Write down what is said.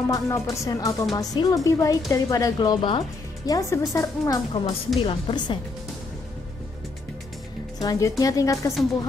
6% atau masih lebih baik daripada global yang sebesar 6,9%. Selanjutnya, tingkat kesembuhan.